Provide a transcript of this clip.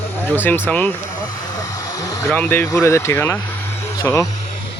Jasim sound, গ্রাম দেবীপুর এদের ঠিকানা। চলো।